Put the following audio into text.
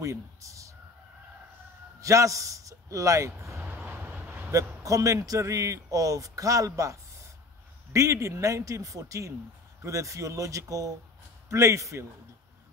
Winds. Just like the commentary of Karl Barth did in 1914 to the theological playfield.